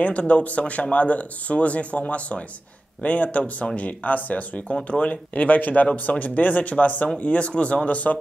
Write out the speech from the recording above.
Dentro da opção chamada Suas Informações. Vem até a opção de Acesso e Controle, ele vai te dar a opção de desativação e exclusão da sua